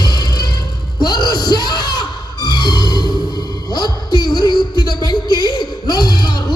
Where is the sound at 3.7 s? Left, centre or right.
Left.